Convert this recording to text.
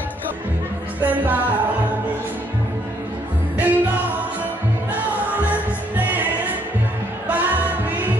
Stand by me. And darling, darling, stand by me.